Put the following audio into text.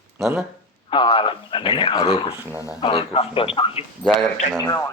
నాన్న. అలాగేనండి. నాన్న, హరే కృష్ణ నాన్న, హరే కృష్ణ. సంతోషం అండి. జాగ్రత్త నాన్న.